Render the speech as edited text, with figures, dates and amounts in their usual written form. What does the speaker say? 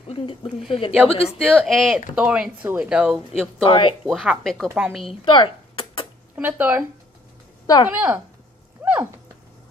We can still get. Yeah, we can still add Thor into it though. If Thor will hop back up on me. Thor, come here, Thor. Thor, come here. Come here.